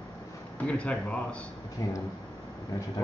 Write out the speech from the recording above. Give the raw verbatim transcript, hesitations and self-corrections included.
You can attack Voss. I can. I can actually attack.